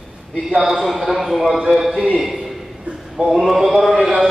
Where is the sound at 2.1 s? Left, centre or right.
Centre.